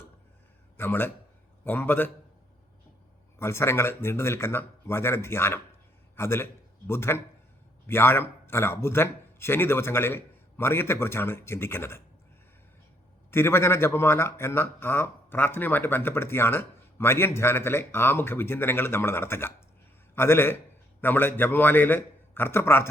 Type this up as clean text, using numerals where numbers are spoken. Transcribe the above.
നമ്മൾ 9 മത്സരങ്ങൾ നീണ്ടു നിൽക്കുന്ന വചനധ്യാനം, അതിൽ ബുധൻ, വ്യാഴം അല്ല ബുധൻ ശനി ദിവസങ്ങളിൽ മറിയത്തെക്കുറിച്ചാണ് ചിന്തിക്കുന്നത്. തിരുവചന ജപമാല എന്ന ആ പ്രാർത്ഥനയുമായിട്ട് ബന്ധപ്പെടുത്തിയാണ് മരിയൻ ധ്യാനത്തിലെ ആമുഖ വിചിന്തനങ്ങൾ നമ്മൾ നടത്തുക. അതിൽ നമ്മൾ ജപമാലയിൽ കർത്തൃപ്രാർത്ഥന.